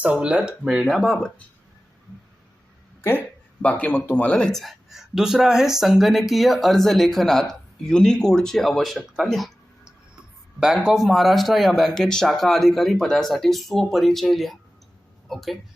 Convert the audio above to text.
सवलत मिळण्याबाबत. ओके, बाकी मग तुम्हाला लिहायचं आहे. दुसरं आहे संगणकीय अर्ज लेखनात युनिकोडची आवश्यकता लिहा. बँक ऑफ महाराष्ट्र या बँकेत शाखा अधिकारी पदासाठी स्वपरिचय लिहा. ओके.